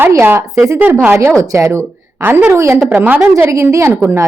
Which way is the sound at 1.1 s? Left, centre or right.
Right.